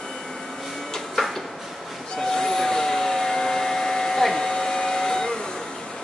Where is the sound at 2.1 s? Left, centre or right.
Centre.